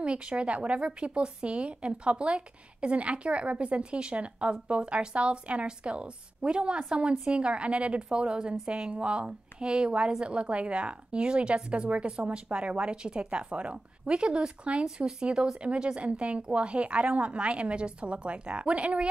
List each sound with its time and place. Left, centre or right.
0.0 s a woman's voice: right